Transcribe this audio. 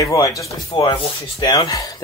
Right, just before I wash this down,